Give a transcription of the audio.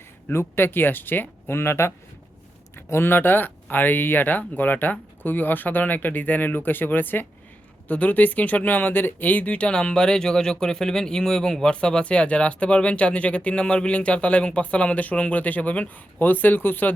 লুকটা কি আসছে, ওড়নাটা আর এই ইয়াটা গলাটা খুবই অসাধারণ একটা ডিজাইনের লুক এসে পড়েছে। তো দ্রুত স্ক্রিনশট নিয়ে আমাদের এই দুইটা নাম্বারে যোগাযোগ করে ফেলবেন, ইমো এবং হোয়াটসঅ্যাপ আছে। আর যারা আসতে পারবেন চাঁদনি চকের 3 নম্বর বিল্ডিং 4তলা এবং 5তলা আমাদের শোরুমগুলোতে এসে পাবেন। হোলসেল খুচরা।